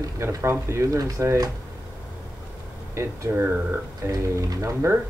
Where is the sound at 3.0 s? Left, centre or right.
Right.